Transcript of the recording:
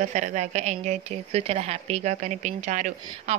సరదాగా ఎంజాయ్ చేస్తూ చాలా హ్యాపీగా కనిపించారు. ఆ.